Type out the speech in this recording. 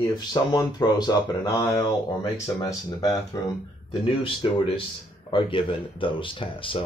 If someone throws up in an aisle or makes a mess in the bathroom, the new stewardess are given those tasks. So